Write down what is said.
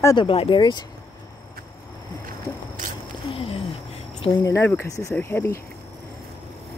Other blackberries. It's leaning over because it's so heavy.